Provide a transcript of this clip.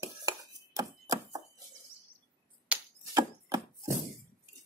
(no speech)